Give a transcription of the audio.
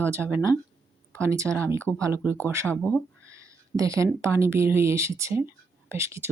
যাবে না, পানি ছাড়া আমি খুব ভালো করে কষাবো। দেখেন পানি বের হয়ে এসেছে বেশ কিছু।